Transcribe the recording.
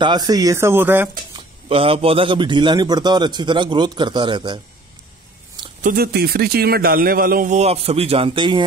से ये सब होता है, पौधा कभी ढीला नहीं पड़ता और अच्छी तरह ग्रोथ करता रहता है। तो जो तीसरी चीज मैं डालने वाला हूँ वो आप सभी जानते ही हैं।